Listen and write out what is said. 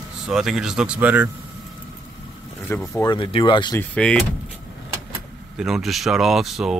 So I think it just looks better than it did before, and they do actually fade. They don't just shut off, so